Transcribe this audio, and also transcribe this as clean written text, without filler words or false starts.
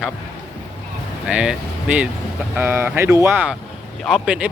ครับ ไหนนี่ ให้ดูว่าออฟเป็น